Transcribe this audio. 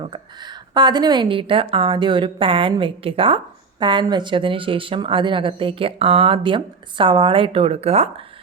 അപ്പോൾ അതിന് വേണ്ടിയിട്ട് ആദ്യം ഒരു പാൻ വയ്ക്കുക. പാൻ വെച്ചതിന് ശേഷം അതിനകത്തേക്ക് ആദ്യം സവാള ഇട്ട് കൊടുക്കുക.